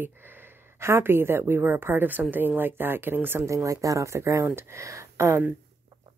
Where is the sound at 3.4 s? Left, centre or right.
Right.